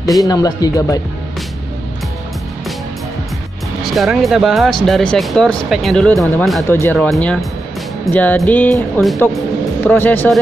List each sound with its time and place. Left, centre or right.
0.2 s speech: centre
3.9 s speech: centre